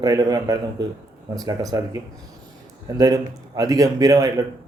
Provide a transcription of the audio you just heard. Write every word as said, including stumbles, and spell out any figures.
Trailer കണ്ടാൽ നമുക്ക് മനസ്സിലാക്കാൻ സാധിക്കും. എന്തായാലും അതിഗംഭീരമായിട്ടുള്ള.